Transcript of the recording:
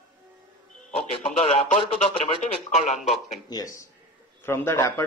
Okay, from the wrapper to the primitive, it's called unboxing. Yes. From the wrapper.